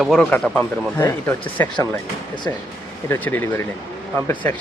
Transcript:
বড় কাটা পাম্পের মধ্যে, এটা হচ্ছে সেকশন লাইন, ঠিক আছে? এটা হচ্ছে ডেলিভারি লাইন পাম্পের।